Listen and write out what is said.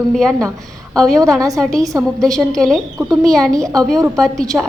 कुटुंबियांना अवयवदानासाठी समुपदेशन केले. कुटुंबियांनी अवयवरूपात तिच्या.